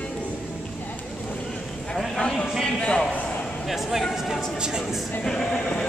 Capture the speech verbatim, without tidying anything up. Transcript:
I, I need chainsaws. Yeah, somebody get this kid some chainsaw.